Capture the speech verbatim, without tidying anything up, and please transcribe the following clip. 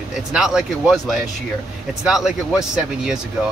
It's not like it was last year. It's not like it was seven years ago.